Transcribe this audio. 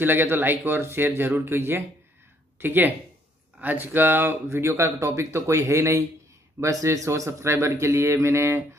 लगे तो लाइक और शेयर जरूर कीजिए, ठीक है। आज का वीडियो का टॉपिक तो कोई है नहीं, बस 100 सब्सक्राइबर के लिए मैंने।